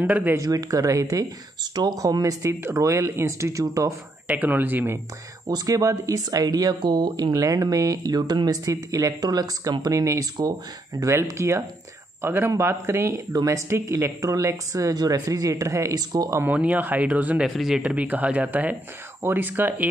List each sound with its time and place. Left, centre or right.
0.4 s speech: right
1.6 s speech: right
2.0 s a woman's voice: right
4.3 s speech: right
5.5 s speech: right
7.6 s a woman's voice: right
12.2 s a man's voice: right
13.3 s speech: right
13.6 s a woman's voice: right
16.4 s speech: right
17.4 s speech: centre
17.8 s speech: centre